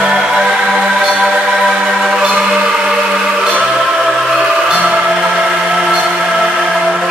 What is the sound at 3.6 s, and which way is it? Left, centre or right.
Music, centre.